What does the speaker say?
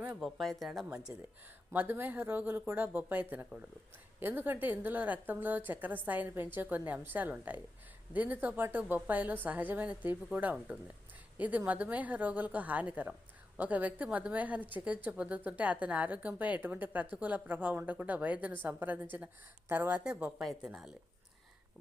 బొప్పాయి తినడం మంచిది. మధుమేహ రోగులు కూడా బొప్పాయి తినకూడదు. ఎందుకంటే ఇందులో రక్తంలో చక్కెర స్థాయిని పెంచే కొన్ని అంశాలు ఉంటాయి. దీనితో పాటు బొప్పాయిలో సహజమైన తీపి కూడా ఉంటుంది. ఇది మధుమేహ రోగులకు హానికరం. ఒక వ్యక్తి మధుమేహాన్ని చికిత్స పొందుతుంటే అతని ఆరోగ్యంపై ఎటువంటి ప్రతికూల ప్రభావం ఉండకుండా వైద్యుని సంప్రదించిన తర్వాతే బొప్పాయి తినాలి.